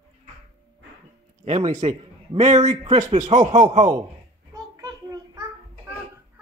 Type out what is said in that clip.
Emily say, Merry Christmas, ho, ho, ho. Merry Christmas, ho, ho, ho.